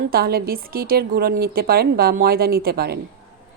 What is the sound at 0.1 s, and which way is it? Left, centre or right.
Speech, right.